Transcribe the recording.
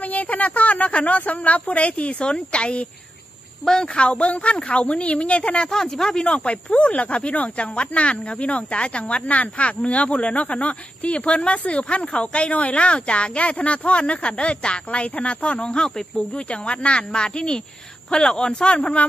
แม่ใหญ่ธนาธรเนาะค่ะเนาะ สำหรับผู้ใดที่สนใจเบิ่งข้าวเบิ่งพันธุ์ข้าว มื้อนี้แม่ใหญ่ธนาธรสิพาพี่น้องไปพู้นล่ะค่ะพี่น้อง จังหวัดน่านค่ะพี่น้องจ๋า จังหวัดน่านภาคเหนือพู้นแหละเนาะค่ะเนาะ ที่เพิ่นมาซื้อพันธุ์ข้าวไก่น้อยลาวจากยายธนาธรเนาะค่ะเด้อ จากไร่ธนาธรของเฮาไปปลูกอยู่จังหวัดน่าน บาดที่นี่เพิ่นละออนซอน เพิ่นว่า